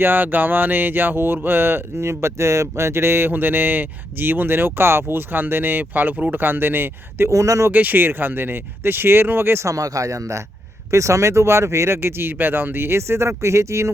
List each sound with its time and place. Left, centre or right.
0.0 s speech: right
7.3 s speech: right
7.7 s speech: right
9.6 s speech: right
11.9 s speech: right